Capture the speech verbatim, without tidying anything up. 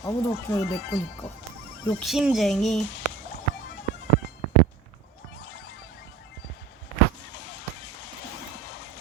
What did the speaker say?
아무도 먹지 말고 내 거니까. 욕심쟁이.